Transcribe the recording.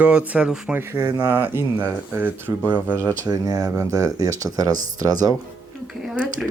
Celów moich na inne trójbojowe rzeczy nie będę jeszcze teraz zdradzał. Okej, ale.